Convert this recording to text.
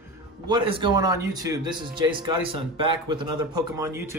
What is going on, YouTube? This is Jay Scottyson back with another Pokemon YouTube.